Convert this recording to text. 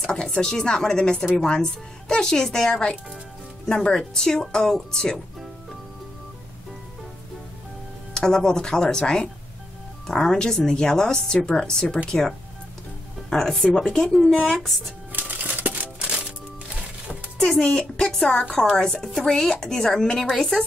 Okay, so she's not one of the mystery ones. There she is there, right? Number 202. I love all the colors, right? The oranges and the yellows. Super, super cute. All right, let's see what we get next. Disney Pixar Cars 3. These are mini races.